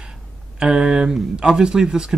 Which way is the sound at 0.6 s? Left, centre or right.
Centre.